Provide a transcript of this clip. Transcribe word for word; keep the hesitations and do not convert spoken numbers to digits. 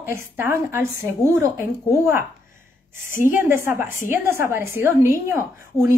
Están al seguro en Cuba. Siguen, desapa- siguen desaparecidos niños.